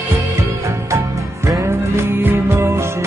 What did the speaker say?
Friendly emotion.